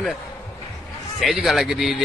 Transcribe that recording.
Saya juga lagi di